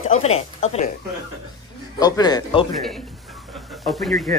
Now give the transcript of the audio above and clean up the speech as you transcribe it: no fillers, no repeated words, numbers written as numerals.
Open it. Open it. Open it. Open it. Open your gift.